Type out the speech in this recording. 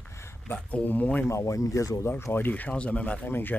Ben, au moins, il m'avoir mis des odeurs. Je vais avoir des chances demain matin, mais que.